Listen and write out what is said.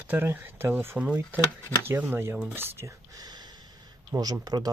Телефонуйте, є в наявності. Можемо продати.